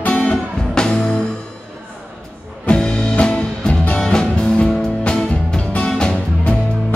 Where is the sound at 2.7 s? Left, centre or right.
Centre.